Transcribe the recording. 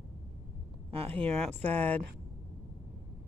Out here outside.